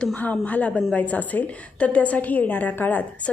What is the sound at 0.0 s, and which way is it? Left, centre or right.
Speech, left.